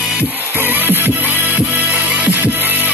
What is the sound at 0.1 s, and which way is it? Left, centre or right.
Music, right.